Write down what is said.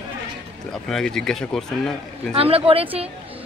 তো আপনারা কি জিজ্ঞাসা করছেন না প্রিন্সিপাল? আমরা করেছি।